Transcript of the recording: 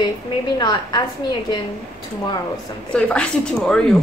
Maybe not. Ask me again tomorrow or something. So if I ask you tomorrow, you